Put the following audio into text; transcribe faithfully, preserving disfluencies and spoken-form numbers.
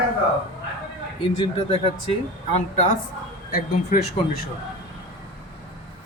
ইঞ্জিনটা দেখাচ্ছি, আনটাচ, একদম ফ্রেশ কন্ডিশন।